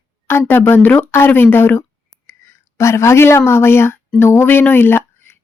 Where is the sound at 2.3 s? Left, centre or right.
Left.